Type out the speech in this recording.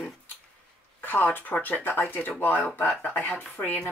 card project that I did a while back that I had free in a